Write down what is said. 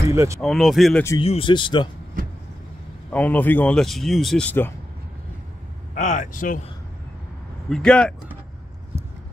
I don't know if he'll let you use his stuff. I don't know if he's gonna let you use his stuff. All right, so we got.